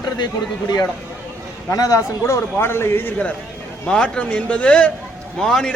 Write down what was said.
மாற்றத்தை கொடுக்கக்கூடிய இடம். கண்ணதாசன் கூட ஒரு பாடலை எழுதியிருக்கிறார், மாற்றம் என்பது மானிட.